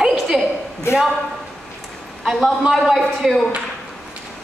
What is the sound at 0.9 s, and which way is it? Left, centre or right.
Speech, left.